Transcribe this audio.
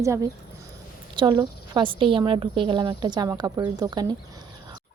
যাবে। চলো, ফার্স্টেই আমরা ঢুকে গেলাম একটা জামা কাপড়ের দোকানে।